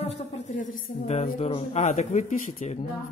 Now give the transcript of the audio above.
Автопортрет рисовала. Да, здорово. А, так вы пишете? Да.